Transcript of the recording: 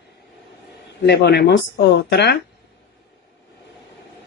Le ponemos otra.